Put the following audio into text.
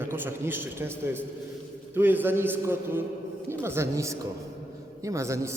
Na koszach niższych często jest, tu jest za nisko, tu nie ma za nisko. Nie ma za nisko.